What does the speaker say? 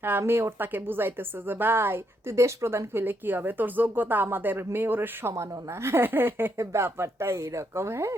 Mayor তাকে বুঝাইতেছে যে ভাই তুই দেশ প্রধান হইলে কি হবে, তোর যোগ্যতা আমাদের মেয়রের সমানও না। ব্যাপারটা এইরকম, হ্যাঁ।